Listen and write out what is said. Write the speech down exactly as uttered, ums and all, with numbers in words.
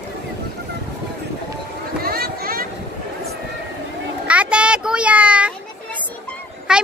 Ate, kuya! Hi.